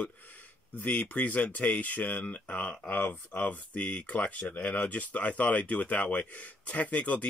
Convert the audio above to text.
The presentation of the collection, and I thought I'd do it that way. Technical